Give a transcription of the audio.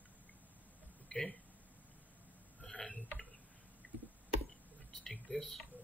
Okay, and let's take this.